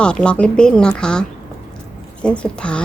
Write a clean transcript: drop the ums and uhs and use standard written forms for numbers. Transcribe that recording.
อดล็อกริบบิ้นนะคะ เส้นสุดท้าย